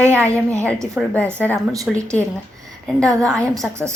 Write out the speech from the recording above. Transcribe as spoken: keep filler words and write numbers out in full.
I am a healthful person அப்படின்னு சொல்லிக்கிட்டே இருங்க. ரெண்டாவது, I am success.